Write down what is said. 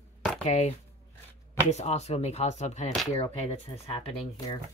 Okay? This also may cause some kind of fear, okay, that's happening here.